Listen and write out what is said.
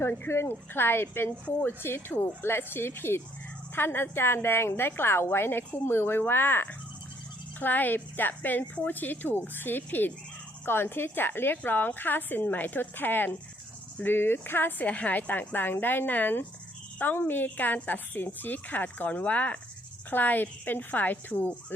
ชนขึ้นใครเป็นผู้ชี้ถูกและชี้ผิด ท่านอาจารย์แดงได้กล่าวไว้ในคู่มือไว้ว่า ใครจะเป็นผู้ชี้ถูกชี้ผิด ก่อนที่จะเรียกร้องค่าสินไหมทดแทน หรือค่าเสียหายต่างๆได้นั้น ต้องมีการตัดสินชี้ขาดก่อนว่า ใครเป็นฝ่ายถูก